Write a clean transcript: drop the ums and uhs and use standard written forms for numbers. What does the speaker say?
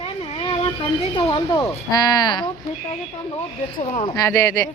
ಅವ ತಂದಿದ್ದ ಹೊಲ್ದು. ಹಾಂ. ಫಿಟ್ ತಂದು ಬಿಚ್ಚದ ನೋಡು. ಅದೇ ಅದೇ.